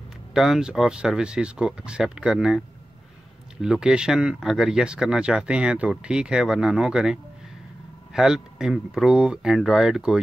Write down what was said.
Terms of services को accept करना है। लोकेशन अगर यस करना चाहते हैं तो ठीक है, वरना नो करें। हेल्प इम्प्रूव एंड्रॉयड को।